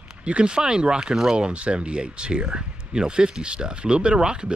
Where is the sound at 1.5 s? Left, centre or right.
Right.